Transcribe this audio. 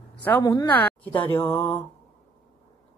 싸우면 혼나. 기다려.